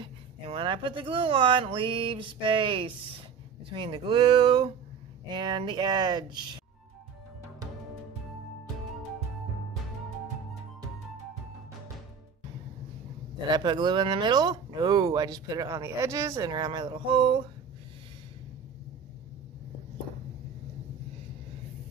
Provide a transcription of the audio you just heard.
And when I put the glue on, leave space between the glue and the edge. Did I put glue in the middle? No, I just put it on the edges and around my little hole.